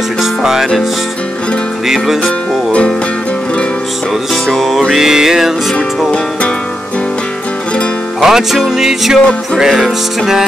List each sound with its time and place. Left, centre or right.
0.2 s music: centre
1.9 s music: centre
4.5 s music: centre
8.2 s music: centre
9.2 s music: centre
9.6 s music: centre